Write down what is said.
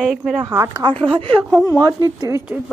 एक मेरा हाथ काट रहा है। हम इतनी तेज तेज।